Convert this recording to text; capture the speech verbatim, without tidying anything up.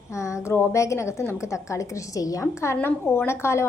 Grow ബാഗിനകത്ത് നമുക്ക് തക്കാളി കൃഷി ചെയ്യാം. കാരണം ഓണക്കാലം.